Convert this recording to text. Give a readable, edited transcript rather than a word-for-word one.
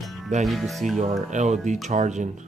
Then you can see your LED charging.